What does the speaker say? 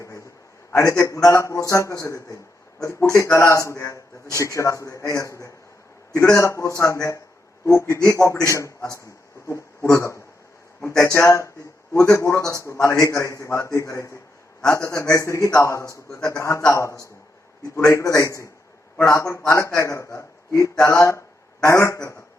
पाहिजे आणि त्या गुणाला प्रोत्साहन कसं देता येईल. मग ती कुठली कला असू द्या, त्याचं शिक्षण असू द्या, काही असू द्या, तिकडे त्याला प्रोत्साहन द्या. तो कितीही कॉम्पिटिशन असली तर तो पुढे जातो. मग तो जे बोलत असतो, मला हे करायचे, मला ते करायचे, हा त्याचा नैसर्गिक आवाज असतो, त्याचा ग्रहांचा आवाज असतो की तुला इकडे जायचंय. पण आपण पालक काय करतात की त्याला डायव्हर्ट करतात.